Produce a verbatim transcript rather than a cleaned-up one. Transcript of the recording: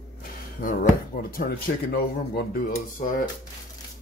All right, I'm gonna turn the chicken over. I'm gonna do the other side.